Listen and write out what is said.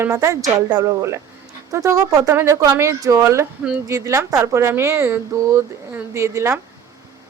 মাথায় জল ঢালবো বলে। তো তখন প্রথমে দেখো আমি জল দিয়ে দিলাম, তারপরে আমি দুধ দিয়ে দিলাম।